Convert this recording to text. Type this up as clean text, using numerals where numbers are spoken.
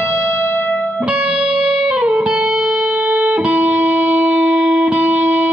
(no speech)